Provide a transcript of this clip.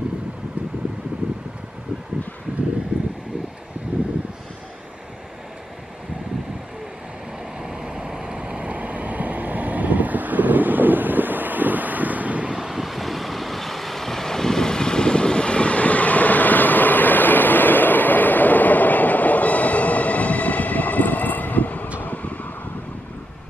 (no speech)